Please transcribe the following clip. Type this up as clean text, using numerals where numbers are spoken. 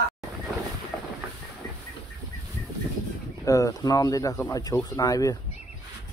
ថ្នមតិចដល់កុំឲ្យជ្រុះស្ដាយវា។